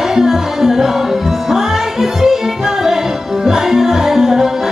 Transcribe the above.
La, la, la, la. Haideți fiecare, la, la, la, la, la.